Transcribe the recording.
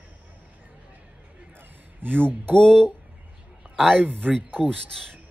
You go Ivory Coast.